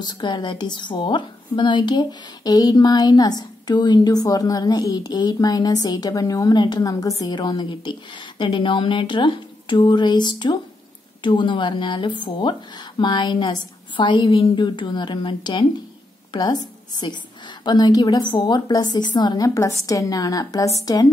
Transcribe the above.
Square, that is 4. അപ്പോൾ നോക്കിയേ, 8 minus 2 into 4 എന്ന് പറഞ്ഞാൽ 8. 8 മൈനസ് 8. അപ്പോൾ ന്യൂമറേറ്റർ നമുക്ക് 0 എന്ന് കിട്ടി. Then denominator 2 raise to 2 എന്ന് പറഞ്ഞാൽ 4 മൈനസ് 5 ഇൻറ്റു 2 എന്ന് പറയുമ്പോൾ 10 പ്ലസ് 6. അപ്പോൾ നോക്കി, ഇവിടെ 4 പ്ലസ് 6 എന്ന് പറഞ്ഞാൽ പ്ലസ് 10 ആണ്. പ്ലസ് 10.